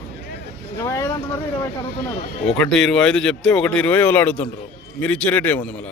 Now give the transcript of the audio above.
25 అంటున్నారు, 20 అడుగుతున్నారు. 1.25 చెప్తే 1.20 వాళ్ళు అడుగుతుండ్రు. మీరు ఇచ్చే రేట్ ఏముంది మళ్ళీ?